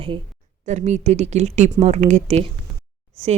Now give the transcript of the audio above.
आहे. तर मी इथे देखील टीप मारून घेते. सेम.